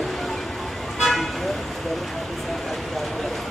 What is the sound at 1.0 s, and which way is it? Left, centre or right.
Vehicle, centre.